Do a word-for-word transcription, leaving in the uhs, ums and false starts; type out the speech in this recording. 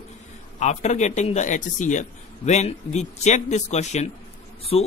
After getting the H C F, when we check this question, so